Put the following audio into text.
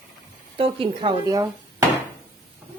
โตกินข้าวเดียว